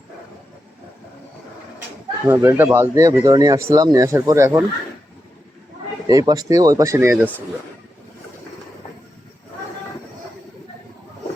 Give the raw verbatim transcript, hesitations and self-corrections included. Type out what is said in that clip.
প্রথমে বেল্টটা ভাঁজ দিয়ে ভিতরে নিয়ে আসছিলাম, নিয়ে আসার পরে এখন এই পাশ থেকে ওই পাশে নিয়ে যাচ্ছি।